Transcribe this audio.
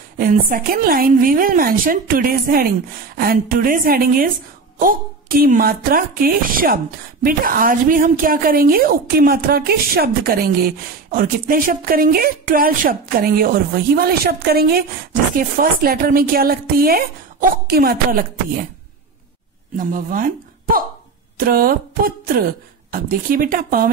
In second line we will mention today's heading and today's heading is उक की मात्रा के शब्द। बेटा आज भी हम क्या करेंगे? उक की मात्रा के शब्द करेंगे। और कितने शब्द करेंगे? 12 शब्द करेंगे और वही वाले शब्द करेंगे जिसके फर्स्ट लेटर में क्या लगती है? उक की मात्रा लगती है। नंबर 1, पुत्र पुत्र। अब देखिए बेटा, प।